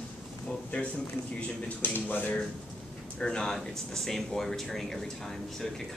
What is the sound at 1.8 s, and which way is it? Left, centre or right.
Speech, left.